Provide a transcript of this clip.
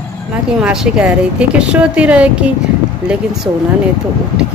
माँ की मासी कह रही थी कि सोती रहेगी, लेकिन सोना ने तो उठ।